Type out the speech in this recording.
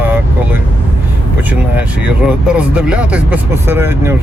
А коли починаєш її роздивлятись безпосередньо.